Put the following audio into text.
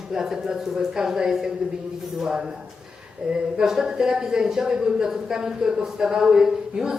Pracę placówek, każda jest jak gdyby indywidualna. Warsztaty terapii zajęciowej były placówkami, które powstawały już